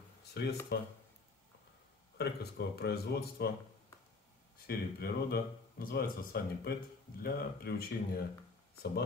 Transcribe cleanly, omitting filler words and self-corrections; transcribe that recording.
Средство харьковского производства серии «Природа», называется Sanipet, для приучения собак.